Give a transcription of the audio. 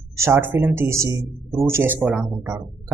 Short film తీసి prove చేసుకోవాలనుకుంటాడు.